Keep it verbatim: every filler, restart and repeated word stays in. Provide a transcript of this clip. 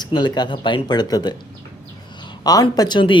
சிக்னலுக்காக பயன்படுத்துது. ஆண் பச்சோந்தி.